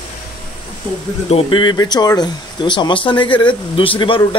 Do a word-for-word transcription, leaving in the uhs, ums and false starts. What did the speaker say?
टोपी बीपी छोड़, तो समझता नहीं कि रे दूसरी बार उठा।